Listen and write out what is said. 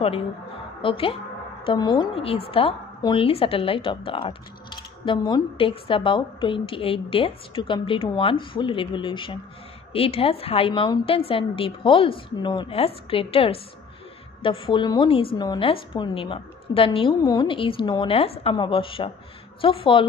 For you. Okay, the moon is the only satellite of the earth. The moon takes about 28 days to complete one full revolution. It has high mountains and deep holes known as craters. The full moon is known as Purnima. The new moon is known as Amavasya. So follow.